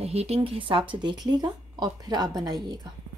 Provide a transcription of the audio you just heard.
Heating के हिसाब से देख लीजिएगा और फिर आप बनाइएगा।